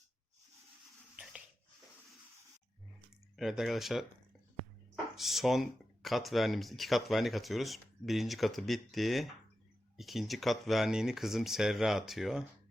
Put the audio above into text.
Evet arkadaşlar, son kat verniğimiz, iki kat vernik atıyoruz. Birinci katı bitti. İkinci kat verniğini kızım Serra atıyor.